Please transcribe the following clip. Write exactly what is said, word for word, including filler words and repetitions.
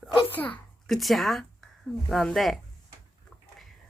그쵸? 그치야?なんで。